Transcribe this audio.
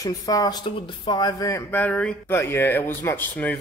Faster with the 5 amp battery, but yeah, it was much smoother.